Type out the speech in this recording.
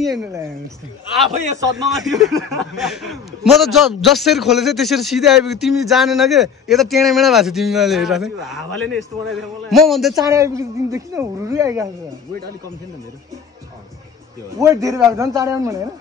आफै यहाँ सदमामा थियो। म त जसरी खोलेको थिएँ त्यसरी सिधै आइपुग्यो, तिमी जानेन के, यता टेढामेढा भएको थियो तिमी, मैले हेरेको थिएँ। हावाले नै यस्तो बनाइदियो मलाई। म भन्दा चाँडै आइपुग्यो, तिमी त किन हुरुरु आइरहेको छ? वेट अलिक कम थियो नि त मेरो। वेट धेरै भएको झन् चाँडै आउनु भने होइन।